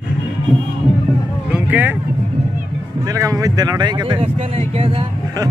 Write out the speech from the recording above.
ᱜᱚᱢᱠᱮ, ᱪᱮᱫ ᱞᱮᱠᱟᱢ ᱵᱩᱡᱽ ᱫᱟ ᱱᱚᱰᱮ ᱦᱮᱡ ᱠᱟᱛᱮ? ᱟᱹᱰᱤ ᱨᱟᱹᱥᱠᱟᱹ ᱞᱮ ᱟᱹᱭᱠᱟᱹᱣ ᱮᱫᱟ᱾